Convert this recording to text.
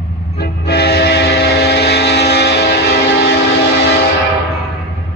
(no speech)